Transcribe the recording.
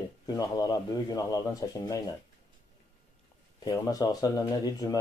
Günahlara, böyük günahlardan çəkinməklə. Peyğəmbər sallallahu əleyhi və səlləm nə deyir? Cümə.